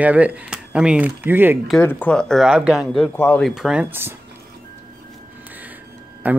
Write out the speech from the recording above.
Have it. I mean, you get good, or I've gotten good quality prints. I